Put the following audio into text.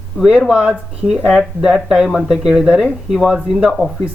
Where was he at that time ಅಂತ ಕೇಳಿದ್ದಾರೆ. He was in the office.